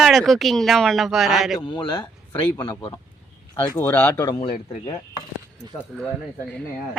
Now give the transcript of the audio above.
Cooking தான் பண்ண போறாரு. ஆட்டு மூளை ஃப்ரை பண்ண போகிறோம். அதுக்கு ஒரு ஆட்டோட மூளை எடுத்திருக்கு. நிஷா சொல்லுவா, என்ன நிஷா, என்னையா?